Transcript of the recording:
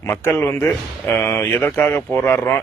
மக்கள் வந்து எதற்காக போராடுறோம்,